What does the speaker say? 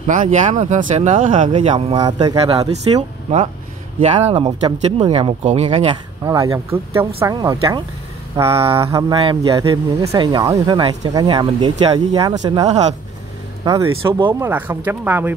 Nó giá nó sẽ nớ hơn cái dòng TKR tí xíu. Đó, giá nó là 190.000 một cuộn nha cả nhà. Nó là dòng cước chống sắn màu trắng. Hôm nay em về thêm những cái xe nhỏ như thế này cho cả nhà mình dễ chơi, với giá nó sẽ nớ hơn. Nó thì số 4 là 0.33.